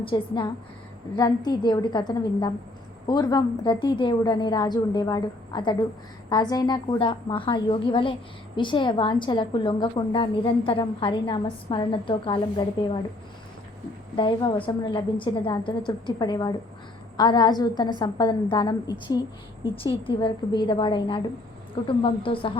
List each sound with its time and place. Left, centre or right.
0.0 s a woman's voice: left
14.2 s a woman's voice: left